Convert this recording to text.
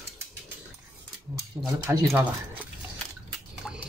先把这盘蟹抓抓。